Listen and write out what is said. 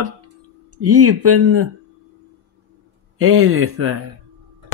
even anything.